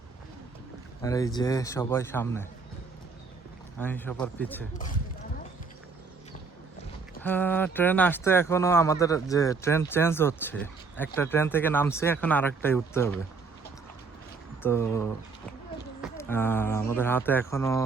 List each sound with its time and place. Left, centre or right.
1.0 s a man's voice: centre
3.8 s speech: centre
7.2 s speech: centre
14.6 s speech: centre